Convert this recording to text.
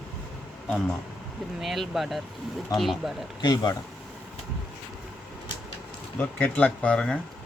ஆமாம். இது மேல் பார்டர், இது கீழ் பார்டர். கீழ் பார்டர். இதோ கேட்லாக் பாருங்கள்.